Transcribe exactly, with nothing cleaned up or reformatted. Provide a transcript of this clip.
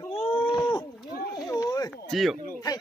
Chịu.